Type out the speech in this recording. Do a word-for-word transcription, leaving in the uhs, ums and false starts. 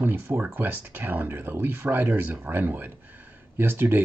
twenty-four quest calendar, the Leaf Riders of Wrenwood. Yesterday